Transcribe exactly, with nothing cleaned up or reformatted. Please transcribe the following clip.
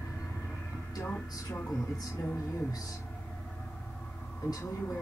Don't struggle, it's no use. Until you wear